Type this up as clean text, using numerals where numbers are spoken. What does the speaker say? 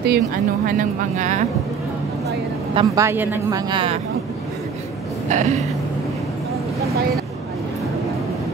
Ito yung anuhan ng mga tambayan ng mga.